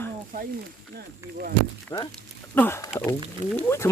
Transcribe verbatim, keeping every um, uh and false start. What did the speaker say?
ไฟหมดน่าดีกว่า โอ้ย